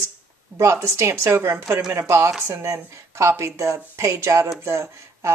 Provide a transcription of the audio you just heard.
Brought the stamps over and put them in a box and then copied the page out of the